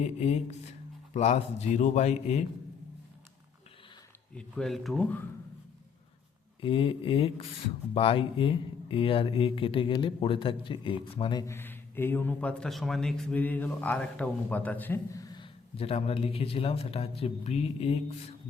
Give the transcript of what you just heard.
X plus zero by A equal to a x by a। A আর এ কেটে গেলে পড়ে থাকছে এক্স, মানে এই অনুপাতটা সমান এক্স বেরিয়ে গেল। আর একটা অনুপাত আছে যেটা আমরা লিখেছিলাম, সেটা হচ্ছে বি এক্স।